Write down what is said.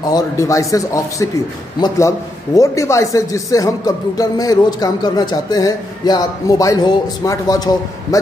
और devices of CPU, मतलब वो डिवाइसेस जिससे हम कंप्यूटर में रोज़ काम करना चाहते हैं, या मोबाइल हो, स्मार्ट वॉच हो। मैं।